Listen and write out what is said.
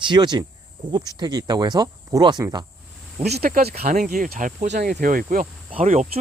지어진 고급 주택이 있다고 해서 보러 왔습니다. 우리 주택까지 가는 길 잘 포장이 되어 있고요. 바로 옆쪽.